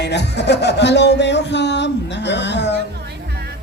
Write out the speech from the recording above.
นะ Hello welcome นะคะ Welcome.